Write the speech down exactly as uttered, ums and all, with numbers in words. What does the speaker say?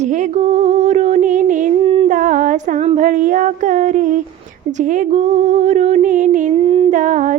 જે ગુરુની નિંદા સાંભળ્યા કરે, જે ગુરુની નિંદા.